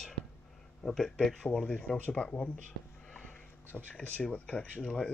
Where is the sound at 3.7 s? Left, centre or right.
Centre.